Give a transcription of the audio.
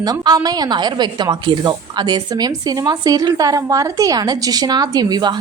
അമേയ നായർ വ്യക്തമാക്കിയിരുന്നു. അതേസമയം cinema serial താരം വരദയാണ് ജിഷിൻ ആദ്യം വിവാഹം.